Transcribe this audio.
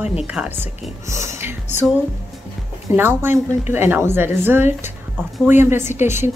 और निखार सकें। So now I am going to announce the result of poem recitation.